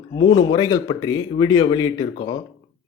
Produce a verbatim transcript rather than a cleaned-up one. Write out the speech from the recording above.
மூணு முறைகள் பற்றி வீடியோ வெளியிட்டிருக்கோம்.